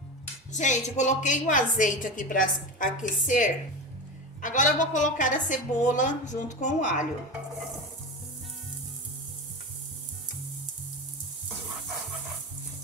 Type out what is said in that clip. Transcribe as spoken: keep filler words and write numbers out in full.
Gente, eu coloquei o azeite aqui pra aquecer. Agora eu vou colocar a cebola junto com o alho.